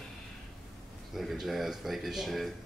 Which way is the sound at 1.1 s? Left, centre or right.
Centre.